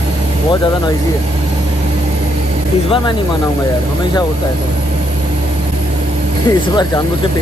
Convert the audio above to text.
बहुत ज़्यादा नॉइजी है। इस बार मैं नहीं मनाऊंगा यार, हमेशा होता है। तो इस बार जानबूझ के।